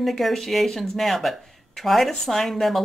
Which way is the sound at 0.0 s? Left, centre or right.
Centre.